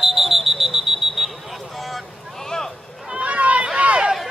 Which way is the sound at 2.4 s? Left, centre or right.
Centre.